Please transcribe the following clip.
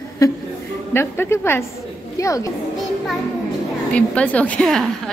Doctor के पास क्या हो गया? पिंपल्स हो गया।